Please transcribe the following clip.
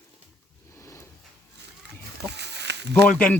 Ito. Golden.